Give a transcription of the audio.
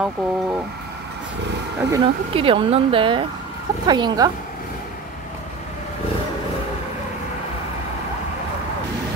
나오고 여기는 흙길이 없는데 화탁인가?